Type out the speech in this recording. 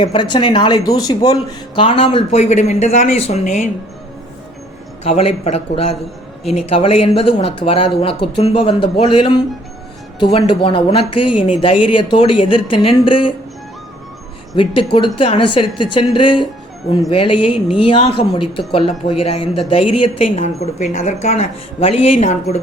பிரச்சனை நாளை தூசி போல் காணாமல் போய்விடும் என்றுதானே சொன்னேன். கவலைப்படக்கூடாது. இனி கவலை என்பது உனக்கு வராது. உனக்கு துன்பம் வந்த போதிலும் துவண்டு போன உனக்கு இனி தைரியத்தோடு எதிர்த்து நின்று விட்டு கொடுத்து அனுசரித்து சென்று உன் வேலையை நீயாக முடித்து கொள்ளப் போகிறாய். இந்த தைரியத்தை நான் கொடுப்பேன். அதற்கான வழியை நான் கொடுப்பேன்.